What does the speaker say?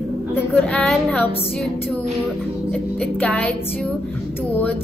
The Quran helps you to, it guides you towards.